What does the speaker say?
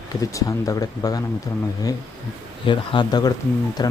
किती छान दगड आहेत बघा ना मित्रांनो. हे हे हा दगड तुम्ही मित्रांनो.